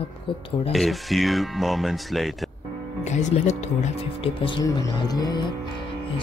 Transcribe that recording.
आपको थोड़ा A few moments later. Guys मैंने थोड़ा 50% बना लिया यार।